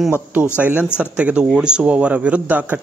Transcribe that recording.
ಮತ್ತು ಸೈಲೆನ್ಸರ್ ತೆಗೆದು ಓಡಿಸುವವರ ವಿರುದ್ಧ.